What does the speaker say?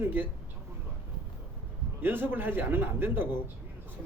게 연습을 하지 않으면 안 된다고.